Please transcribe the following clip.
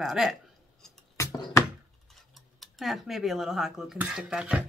About it. Yeah, maybe a little hot glue can stick that there.